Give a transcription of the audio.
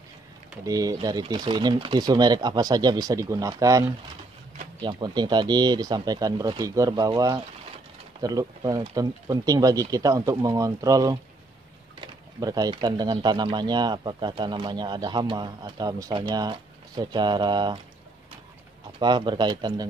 Jadi dari tisu ini, tisu merek apa saja bisa digunakan. Yang penting tadi disampaikan Bro Tigor bahwa penting bagi kita untuk mengontrol berkaitan dengan tanamannya, apakah tanamannya ada hama atau misalnya secara apa berkaitan dengan.